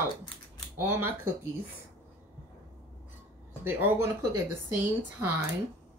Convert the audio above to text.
All my cookies. They're all going to cook at the same time.